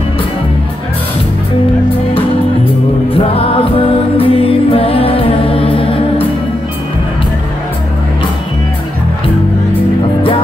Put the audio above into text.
You're driving me mad. I've got